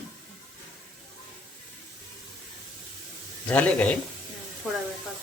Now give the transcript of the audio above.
झाले काय? थोडा वेळ.